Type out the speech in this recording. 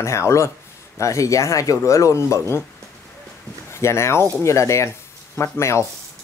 Hảo luôn. Đấy, thì giá 2,5 triệu luôn, bửng dàn áo cũng như là đèn mắt mèo.